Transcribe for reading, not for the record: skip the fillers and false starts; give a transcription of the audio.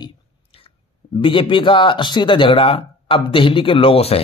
BJP का सीधा झगड़ा अब दिल्ली के लोगों से है।